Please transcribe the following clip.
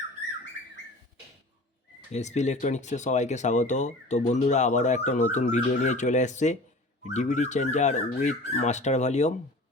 SP ইলেকট্রনিক্সে সবাইকে স্বাগত। তো বন্ধুরা, আবারও একটা নতুন ভিডিও নিয়ে চলে এসেছে, DVD changer with master volume.